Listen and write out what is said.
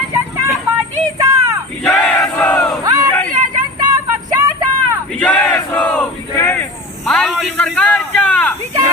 जनता पार्टीचा, भारतीय जनता पक्षाचा. महायुती सरकारच्या.